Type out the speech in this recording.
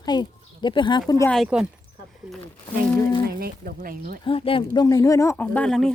ให้เดี๋ยวไปหาคุณยายก่อน ครับคุณในด้วยในดอกในด้วย ฮะได้ดงในด้วยเนาะอ๋อบ้านหลังนี้